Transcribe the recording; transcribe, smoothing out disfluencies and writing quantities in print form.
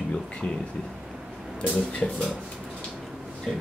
Be okay, you see. Better check lah. Check.